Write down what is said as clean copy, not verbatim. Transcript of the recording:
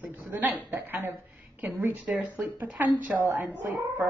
Sleeps through the night, that kind of can reach their sleep potential and sleep for